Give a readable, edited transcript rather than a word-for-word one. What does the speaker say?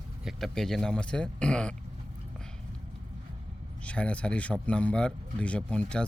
একটা পেজের নাম আছে সায়রা শাড়ি শপ নাম্বার 250।